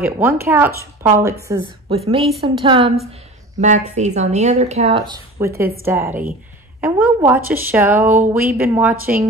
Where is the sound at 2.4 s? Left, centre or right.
Centre.